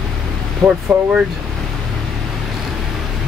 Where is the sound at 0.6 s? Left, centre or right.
Centre.